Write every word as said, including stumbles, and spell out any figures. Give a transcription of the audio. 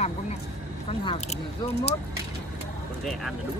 Con này, con hào phải rô mốt. Con ghẹ ăn là đúng.